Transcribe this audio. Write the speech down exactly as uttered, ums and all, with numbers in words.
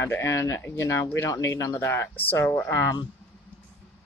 And, you know, we don't need none of that. So, um,